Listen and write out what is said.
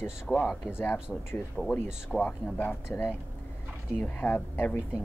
To squawk is absolute truth, but what are you squawking about today? Do you have everything